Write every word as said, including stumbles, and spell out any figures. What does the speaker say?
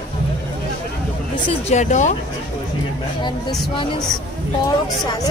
This is jadoh and this one is pork salad.